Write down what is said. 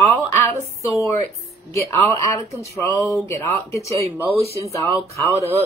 All out of sorts, get all out of control, get your emotions all caught up.